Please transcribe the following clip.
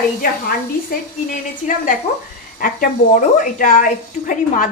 এই যে হান্ডি সেট কিনে এনেছিলাম, দেখো একটা বড়, এটা একটুখানি।